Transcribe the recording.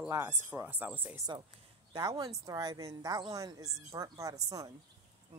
Last frost, I would say. So that one's thriving. That one is burnt by the sun.